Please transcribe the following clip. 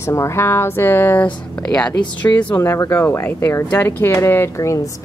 Some more houses. But yeah, these trees will never go away. They are dedicated green space.